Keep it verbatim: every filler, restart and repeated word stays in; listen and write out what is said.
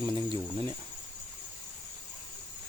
มันยังอยู่นะเนี่ย